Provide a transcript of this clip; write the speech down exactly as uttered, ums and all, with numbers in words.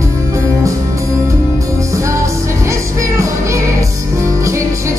Zdá se, nezbylo nic, jenže.